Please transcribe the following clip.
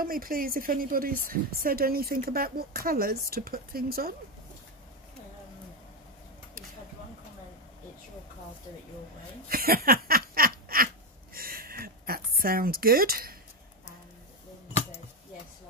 Me please if anybody's said anything about what colours to put things on. We've had one comment, it's your card, do it your way. That sounds good. And Lynn said, yes,